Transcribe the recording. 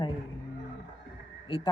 E.